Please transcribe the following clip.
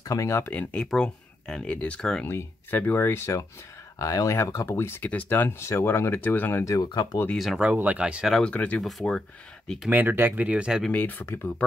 Coming up in April, and it is currently February, so I only have a couple weeks to get this done. So what I'm going to do is I'm going to do a couple of these in a row, like I said I was going to do before the Commander deck videos had been made for people who